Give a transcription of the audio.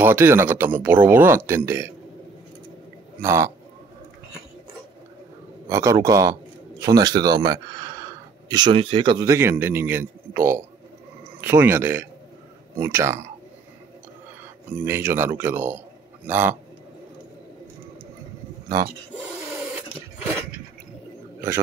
革手じゃなかったらもうボロボロなってんで。なあ。わかるか？そんなんしてたらお前、一緒に生活できへんで、人間と。損やで、むーちゃん。2年以上なるけど、な。な。よし。